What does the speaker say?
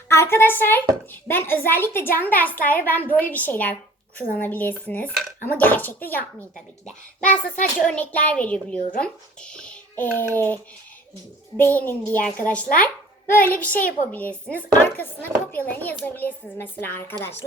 Arkadaşlar, ben özellikle canlı derslerde ben böyle bir şeyler kullanabilirsiniz. Ama gerçekte yapmayın tabii ki de. Ben size sadece örnekler verebiliyorum. Beğenin diye arkadaşlar. Böyle bir şey yapabilirsiniz. Arkasına kopyalarını yazabilirsiniz mesela arkadaşlar.